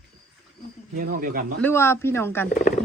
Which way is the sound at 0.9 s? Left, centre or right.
Right.